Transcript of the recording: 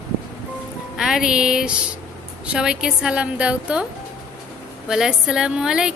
আরিশ, সবাইকে সালাম দাও তো, বলে আসসালামু আলাইকুম।